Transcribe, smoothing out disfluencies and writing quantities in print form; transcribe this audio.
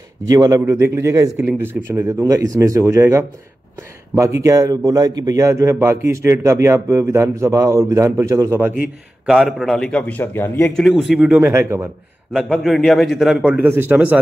ये वाला वीडियो देख लीजिएगा, इसकी लिंक डिस्क्रिप्शन में दे दूंगा, इसमें से हो जाएगा। बाकी क्या बोला है कि भैया जो है बाकी स्टेट का भी आप विधानसभा और विधान परिषद और सभा की कार्य प्रणाली का विशद ज्ञान, ये एक्चुअली उसी वीडियो में है कवर। लगभग जो इंडिया में जितना भी पॉलिटिकल सिस्टम है।